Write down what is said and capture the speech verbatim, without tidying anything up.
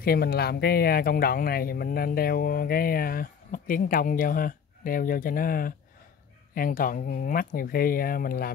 Khi mình làm cái công đoạn này thì mình nên đeo cái mắt kiếng trong vô ha, đeo vô cho nó an toàn mắt, nhiều khi mình làm.